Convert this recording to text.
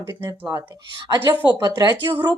Заробітної плати. А для ФОПа третьої групи.